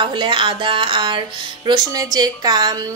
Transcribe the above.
তাহলে আদা আর রসুনের যে